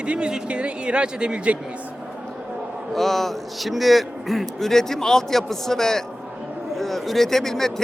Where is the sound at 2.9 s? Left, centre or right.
Centre.